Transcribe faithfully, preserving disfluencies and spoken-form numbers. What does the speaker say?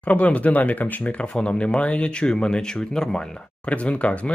Проблем з динаміком чи мікрофоном немає, я чую, мене чують нормально. При дзвінках з.